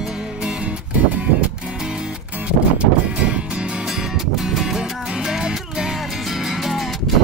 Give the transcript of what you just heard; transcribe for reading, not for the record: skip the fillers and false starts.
When I read the letters you wrote.